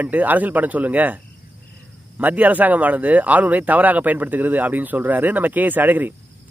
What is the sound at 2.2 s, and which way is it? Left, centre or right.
Speech, right.